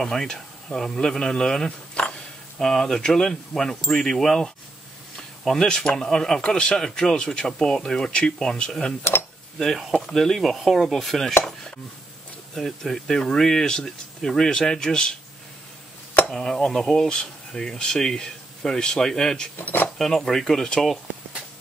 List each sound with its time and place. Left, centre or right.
0.0 s speech: centre
5.1 s a sound: centre
5.7 s speech: centre
9.9 s speech: centre
12.5 s speech: centre
16.3 s speech: centre
19.6 s speech: left
20.0 s speech: centre